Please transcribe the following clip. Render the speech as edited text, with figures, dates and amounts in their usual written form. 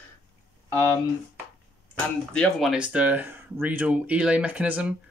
And the other one is the Riedel Elay mechanism.